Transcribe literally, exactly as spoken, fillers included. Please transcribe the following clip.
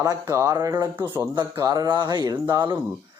பலக்காரர்களுக்கு சொந்தக்காரராக இருந்தாலும்.